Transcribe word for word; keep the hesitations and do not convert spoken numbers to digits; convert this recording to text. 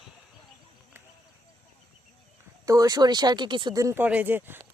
তো সরিষা আর কি কিছুদিন পরে যে।